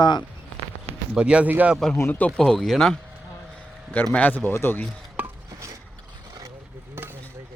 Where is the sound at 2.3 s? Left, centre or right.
Centre.